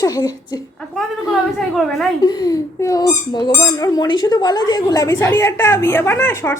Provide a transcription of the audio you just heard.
হয়ে গেছে। আর কোনোদিন গোলাপি শাড়ি করবে নাই। ও ভগবান, ওর মনি শুধু বলে যে গোলাপি শাড়ি একটা বিয়ে বানায় শর্ট।